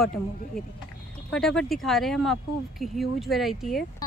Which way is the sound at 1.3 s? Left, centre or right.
Centre.